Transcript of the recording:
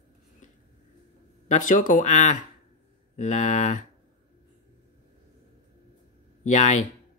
Đáp số câu A là dài.